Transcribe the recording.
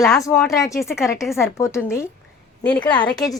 Glass water add చేస్తే కరెక్ట్గా సరిపోతుంది. నేను ఇక్కడ అర కేజీ.